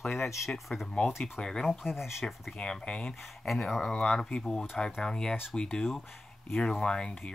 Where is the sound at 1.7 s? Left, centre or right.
Centre.